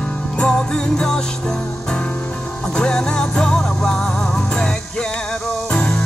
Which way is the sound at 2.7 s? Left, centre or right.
Centre.